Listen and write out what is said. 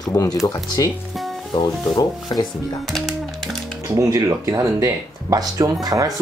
두 봉지도 같이 넣어주도록 하겠습니다. 두 봉지를 넣긴 하는데 맛이 좀 강할 수.